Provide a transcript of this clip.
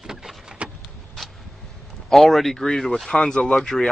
Already greeted with tons of luxury